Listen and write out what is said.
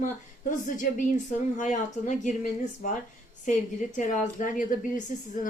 Ama hızlıca bir insanın hayatına girmeniz var sevgili teraziler, ya da birisi sizin